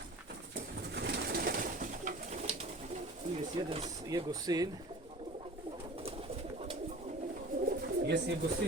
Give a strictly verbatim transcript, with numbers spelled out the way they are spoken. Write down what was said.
Tu jest jeden z jego syn. Jest jego syn.